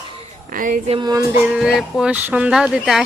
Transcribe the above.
এই যে মন্দিরে সন্ধ্যাও দিতে।